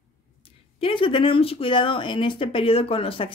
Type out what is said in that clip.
Tienes que tener mucho cuidado en este periodo con los